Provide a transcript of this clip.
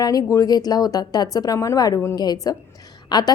आणि गूळ घेतला होता त्याचं प्रमाण वाढवून घ्यायचं. आता.